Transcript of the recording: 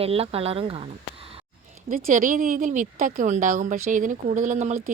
വെള്ള കളറും കാണും. ഇത് ചെറിയ രീതിയിൽ വിത്തൊക്കെ ഉണ്ടാകും. പക്ഷേ ഇതിന് കൂടുതലും നമ്മൾ.